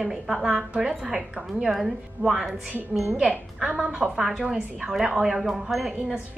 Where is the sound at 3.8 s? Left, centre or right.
Centre.